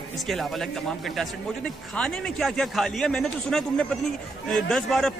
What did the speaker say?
इसके अलावा लाइक तमाम कंटेस्टेंट मौजूद हैं। खाने में क्या क्या खा लिया? मैंने तो सुना है तुमने पत्नी 10-12।